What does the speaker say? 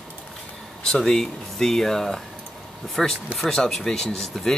So the first observation is the